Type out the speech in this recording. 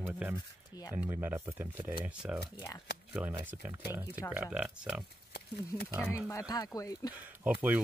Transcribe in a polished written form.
With him, and we met up with him today, so it's really nice of him to grab that. So carrying my pack weight. Hopefully.